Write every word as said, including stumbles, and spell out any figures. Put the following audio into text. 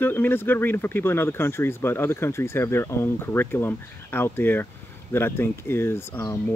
I mean, it's good reading for people in other countries, but other countries have their own curriculum out there that I think is um, more.